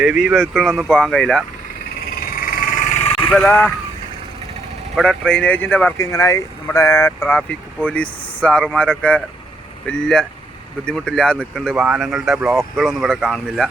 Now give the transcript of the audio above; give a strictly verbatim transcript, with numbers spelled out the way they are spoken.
Heavy വെഹിക്കിളിനൊന്നും പോകാൻ കഴിയില്ല. ഇപ്പോൾ ഇതാ ഇവിടെ ഡ്രെയിനേജിന്റെ വർക്ക് ഇങ്ങനായി. നമ്മുടെ ട്രാഫിക് പോലീസ് സാറുമാരൊക്കെ വലിയ ബുദ്ധിമുട്ടില്ലാതെ നിൽക്കുന്നുണ്ട്. വാഹനങ്ങളുടെ ബ്ലോക്കുകളൊന്നും ഇവിടെ കാണുന്നില്ല.